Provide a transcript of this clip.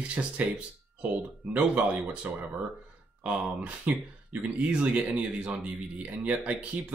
VHS tapes hold no value whatsoever. You can easily get any of these on DVD, and yet I keep